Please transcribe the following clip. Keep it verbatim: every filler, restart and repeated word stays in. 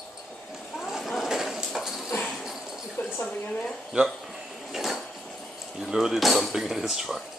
You putting something in there? Yep. He loaded something in his truck.